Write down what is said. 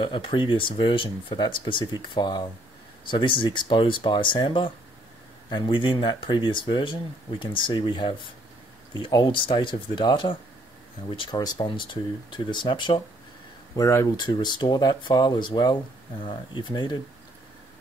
A previous version for that specific file. So this is exposed by Samba, and within that previous version we can see we have the old state of the data, which corresponds to the snapshot. We're able to restore that file as well if needed.